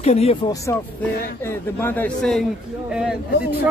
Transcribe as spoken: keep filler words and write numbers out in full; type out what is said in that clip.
You can hear for yourself, the, uh, the mother is saying uh, the.